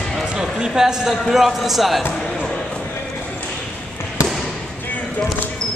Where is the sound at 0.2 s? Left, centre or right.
Centre.